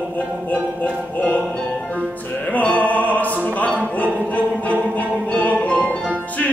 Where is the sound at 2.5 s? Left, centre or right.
Left.